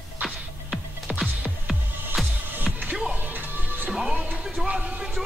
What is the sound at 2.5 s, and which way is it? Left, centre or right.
Music, right.